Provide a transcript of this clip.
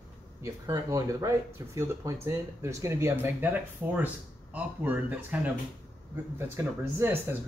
You have current going to the right through field that points in. There's going to be a magnetic force upward that's going to resist as